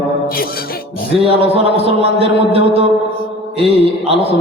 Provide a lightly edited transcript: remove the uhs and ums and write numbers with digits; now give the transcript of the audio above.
যে আলোচনা মুসলমানদের মধ্যে হতো, এই আলোচনা।